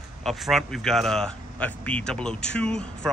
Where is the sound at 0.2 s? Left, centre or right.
Centre.